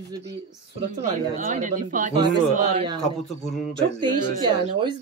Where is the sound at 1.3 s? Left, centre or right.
Right.